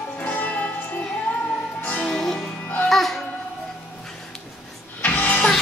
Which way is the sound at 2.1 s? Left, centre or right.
Centre.